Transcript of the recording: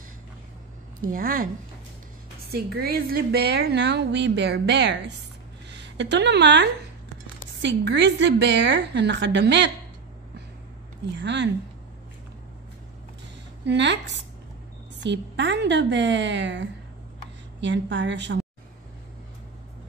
Yan. Si Grizzly Bear ng We Bare Bears. Ito naman, si Grizzly Bear na nakadamit. Yan. Next, si Panda Bear. Yan, para siyang